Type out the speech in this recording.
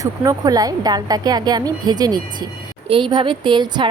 শুকনো খোলায় ডালটাকে আগে আমি ভেজে নিচ্ছি। এইভাবে তেল ছাড়া।